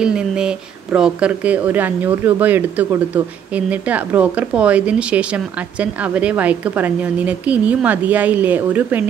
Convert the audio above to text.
നിന്ന് ബ്രോക്കർക്ക് ഒരു 500 രൂപ എടുത്തു കൊടുത്തു. എന്നിട്ട് ബ്രോക്കർ പോയതിനു ശേഷം അച്ഛൻ അവരെ വഴക്ക് പറഞ്ഞു, നിനക്ക് ഇനിയും മതിയായില്ലേ? ഒരു പെണ്ണിനെ.